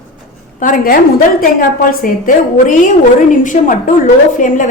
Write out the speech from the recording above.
பாருங்க, முதல் தேங்காய் பால் சேர்த்து ஒரே ஒரு நிமிஷம் மட்டும் லோ ஃப்ளேமில்.